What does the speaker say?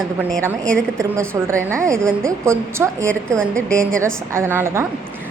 இது பண்ணிடாமல் எதுக்கு திரும்ப சொல்கிறேன்னா, இது வந்து கொஞ்சம் எருக்கு வந்து டேஞ்சரஸ், அதனால தான்.